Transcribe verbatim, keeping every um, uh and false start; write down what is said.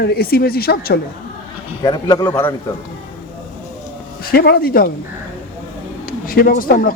AC Messi সব চলে। Canopy লাগালেও ভাড়া নিতে হবে। সে ভাড়া দিতে হবে না, সে ব্যবস্থা আমরা।